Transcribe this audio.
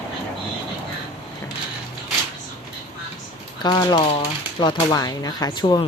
ก็รอถวายนะคะ ช่วง